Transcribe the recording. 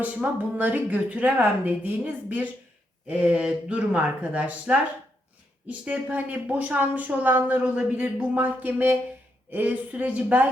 Başıma bunları götüremem dediğiniz bir durum arkadaşlar. İşte hani boşanmış olanlar olabilir. Bu mahkeme süreci belki.